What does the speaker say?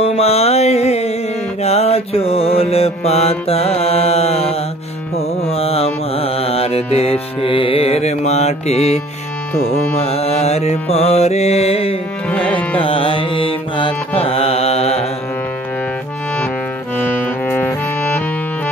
মায়ের আঁচল পাতা। ও আমার দেশের মাটি, তোমার পরে ঠেকাই মাথা।